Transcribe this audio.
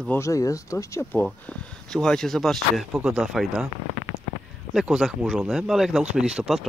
Dworze jest dość ciepło. Słuchajcie, zobaczcie, pogoda fajna. Lekko zachmurzone, ale jak na 8 listopad,